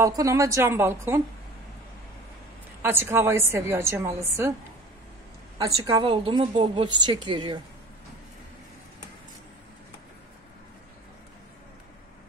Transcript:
Balkon ama cam balkon. Açık havayı seviyor Acem halısı. Açık hava oldu mu bol bol çiçek veriyor.